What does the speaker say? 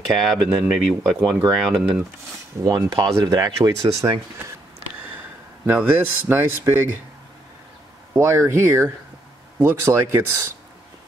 Cab and then maybe like one ground and then one positive that actuates this thing. Now this nice big wire here looks like it's